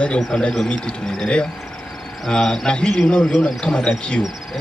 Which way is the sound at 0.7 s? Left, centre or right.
Left.